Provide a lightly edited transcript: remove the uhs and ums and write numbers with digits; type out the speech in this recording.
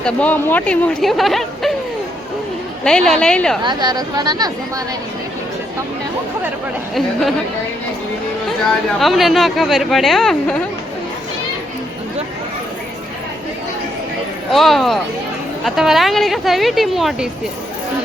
તો બહુ મોટી મોટી વાત. લઈ લો, લઈ લો. રાજા રજવાડાના જમાનાની વીંટી છે, તમને શું ખબર પડે? અમને ન ખબર પડે હો. ઓહો, આ તમારા આંગળી કરતા વીંટી મોટી છે.